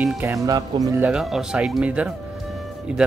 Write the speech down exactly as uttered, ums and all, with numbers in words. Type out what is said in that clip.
Camera आपको मिल जाएगा और साइड में इधर इधर।